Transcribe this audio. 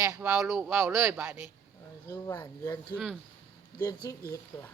เว้าลูกเว้าเลยบาดนี้ อยู่บ้านเดือน 10 เดือน 11 ตัว